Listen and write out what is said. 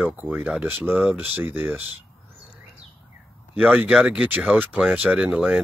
Milkweed. I just love to see this. Y'all, you got to get your host plants out in the land.